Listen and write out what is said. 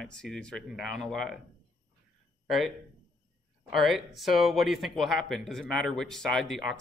Might see these written down a lot. All right. All right, so what do you think will happen? Does it matter which side the